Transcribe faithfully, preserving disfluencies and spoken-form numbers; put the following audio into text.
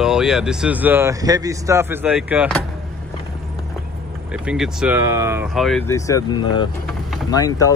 So yeah, this is uh, heavy stuff. It's like, uh, I think it's, uh, how they said, uh, nine thousand.